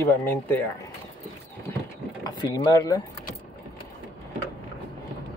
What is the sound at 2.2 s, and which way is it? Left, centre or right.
Speech, centre.